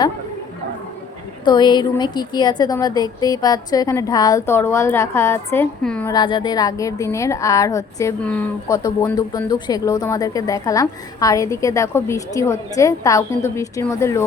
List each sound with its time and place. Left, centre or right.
1.5 s a woman's voice: centre
6.1 s a woman's voice: centre
8.7 s a woman's voice: centre